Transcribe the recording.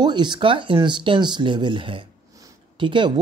इसका instance level है, ठीक है। वो।